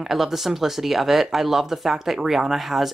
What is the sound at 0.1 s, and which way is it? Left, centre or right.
Speech, centre.